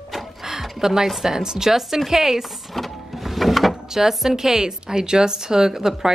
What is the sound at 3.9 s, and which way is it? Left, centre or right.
A woman's voice, centre.